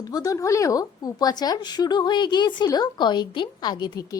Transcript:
উদ্বোধন হলেও উপাচার শুরু হয়ে গিয়েছিল কয়েকদিন আগে থেকে।